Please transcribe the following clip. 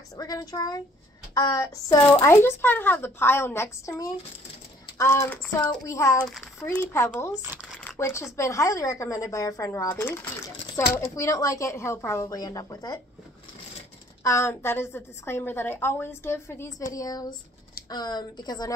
That we're gonna try. So I just kind of have the pile next to me. So we have Fruity Pebblez, which has been highly recommended by our friend Robbie. So if we don't like it, he'll probably end up with it. That is the disclaimer that I always give for these videos, because I know